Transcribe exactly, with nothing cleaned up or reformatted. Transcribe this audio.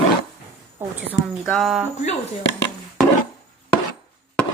어, 죄송합니다. 한번 굴려보세요. 한번.